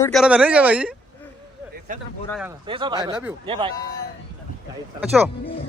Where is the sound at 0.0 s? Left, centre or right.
Centre.